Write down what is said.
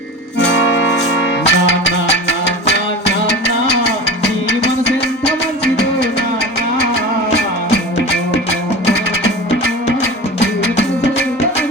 నాన్నా, నాన్నా, నాన్నా, నీ మనసెంత మంచిదో నాన్నా.